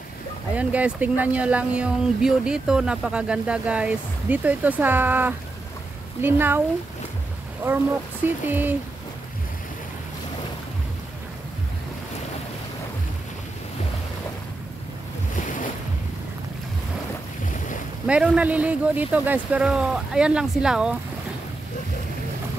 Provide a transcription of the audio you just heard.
Ayun guys, tingnan nyo lang yung view dito. Napakaganda guys. Dito ito sa Linao, Ormoc City. Mayroong naliligo dito guys, pero ayan lang sila oh.